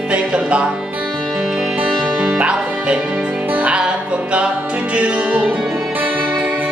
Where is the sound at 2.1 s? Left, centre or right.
Right.